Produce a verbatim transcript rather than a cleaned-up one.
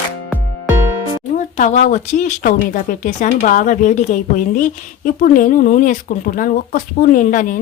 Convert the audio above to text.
నేను తవా వచ్చి స్టవ్ మీద పెట్టేశాను. బాగా వేడిగా అయిపోయింది. ఇప్పుడు నేను నూనె వేసుకుంటున్నాను. ఒక్క స్పూన్ నిండా నేను.